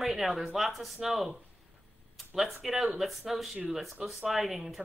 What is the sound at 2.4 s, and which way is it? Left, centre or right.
Speech, centre.